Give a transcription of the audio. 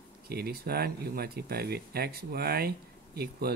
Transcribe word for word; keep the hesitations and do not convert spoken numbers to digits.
Okay, this one you multiply with xy equal.